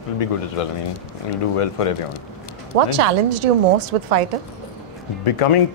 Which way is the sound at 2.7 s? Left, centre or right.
Right.